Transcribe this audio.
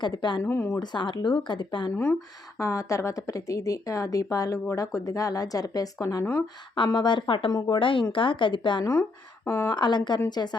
కదిపాను, 3 సార్లు కదిపాను. తర్వాత ప్రతిదీ దీపాలు కూడా కొద్దిగా అలా జరిపేసుకున్నాను. అమ్మవారి పటము కూడా ఇంకా కదిపాను. అలంకరణ చేశాను.